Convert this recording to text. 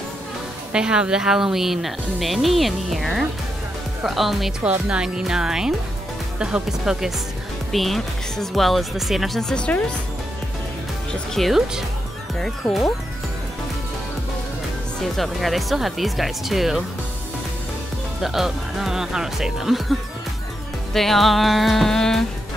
They have the Halloween mini in here for only $12.99. The Hocus Pocus Binks, as well as the Sanderson Sisters, which is cute. Very cool. Let's see what's over here. They still have these guys too. Oh, I don't know how to say them. They are.